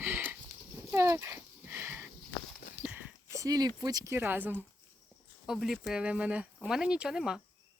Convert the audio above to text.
Всі ліпучки разом обліпили мене. У мене нічого нема.